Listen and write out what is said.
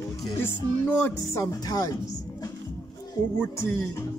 It's not sometimes ukuthi.